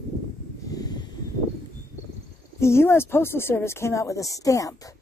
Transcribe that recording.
The U.S. Postal Service came out with a stamp.